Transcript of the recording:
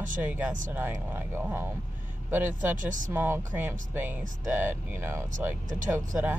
I'll show you guys tonight when I go home. But it's such a small, cramped space that, you know, it's like the totes that I